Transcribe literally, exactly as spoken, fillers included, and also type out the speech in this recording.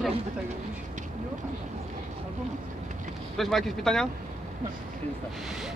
Ktoś ma jakieś pytania?